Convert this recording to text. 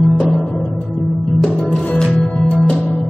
(no speech)